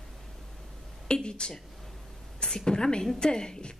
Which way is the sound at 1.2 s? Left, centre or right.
Centre.